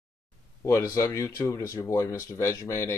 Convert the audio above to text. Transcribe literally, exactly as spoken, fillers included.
What is up, YouTube? This is your boy, Mister Veggieman,